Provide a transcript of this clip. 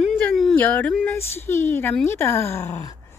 완전 여름 날씨랍니다.